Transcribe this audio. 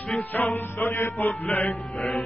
Wciąż do niepodległej.